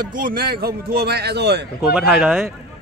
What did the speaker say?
Cùn đấy, không thua mẹ rồi. Cùn bắt hay đấy.